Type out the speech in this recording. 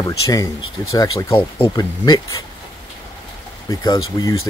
Never changed. It's actually called OpenMic because we use the